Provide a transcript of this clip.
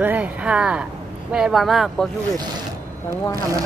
เลยถ้าไม่ advance มากป๊อปชูวิต มันง่วงทำไม่